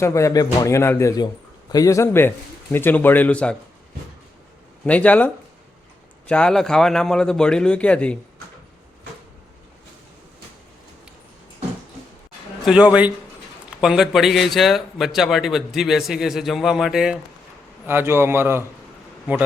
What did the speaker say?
પછી આ બે ભોણીઓ નાલ દેજો, ખાઈ જશે ને બે નીચેનું બળેલું શાક. નહીં ચાલે? ચાલે, ખાવા ના મળે તો બળેલું એ ક્યાંથી? તો જો ભાઈ, પંગત પડી ગઈ છે, બચ્ચા પાર્ટી બધી બેસી ગઈ છે જમવા માટે. આ જો અમારા મોટા.